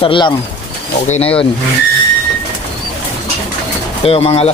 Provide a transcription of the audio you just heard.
Lang. Okay na yun. Ito yung mga